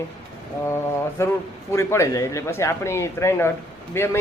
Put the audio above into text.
જરૂર પૂરી પડે જાય. એટલે પછી આપણી 3 2 મહિના.